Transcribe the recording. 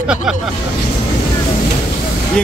Y